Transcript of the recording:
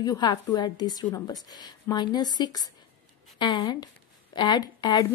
You have to add these two numbers, minus 6 and add.